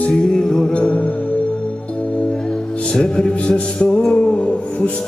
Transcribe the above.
Σύνορα, σε κρύψε στο φουστάνι.